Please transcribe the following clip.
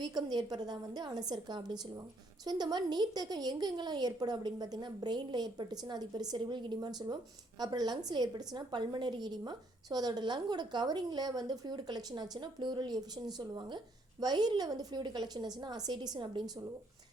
வீக்கம் ஏற்படுறதா வந்து அனசர்க்கா அப்படின்னு சொல்லுவாங்க. ஸோ இந்த மாதிரி நீர்த்தேக்கம் எங்கெங்கெல்லாம் ஏற்படும் அப்படின்னு பார்த்தீங்கன்னா, பிரெயினில் ஏற்பட்டுச்சுன்னா அது பேர் செரிப்ரல் இடிமான்னு சொல்லுவோம். அப்புறம் லங்ஸில் ஏற்பட்டுச்சுன்னா பல்மனரி இடிமா. ஸோ அதோட லங்கோட கவரிங்கில் வந்து ஃப்ளூயிட் கலெக்ஷன் ஆச்சுன்னா ப்ளூரல் எஃபிஷன் சொல்லுவாங்க. வயிறில் வந்து ஃப்ளூயிட் கலெக்ஷன் ஆச்சுன்னா அசைட்டிஸ் அப்படின்னு சொல்லுவோம்.